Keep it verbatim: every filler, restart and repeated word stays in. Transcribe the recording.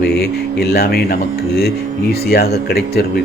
எல்லாமே நமக்கு ஈஸியாக கிடைத்து.